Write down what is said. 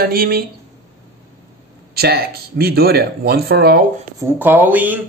Anime, check. Midoriya, One for All, Full Calling.